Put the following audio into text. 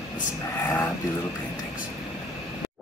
With some happy little paintings.